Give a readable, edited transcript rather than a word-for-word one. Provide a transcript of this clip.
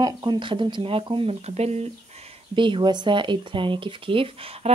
كنت خدمت معاكم من قبل به وسائد ثاني كيف كيف.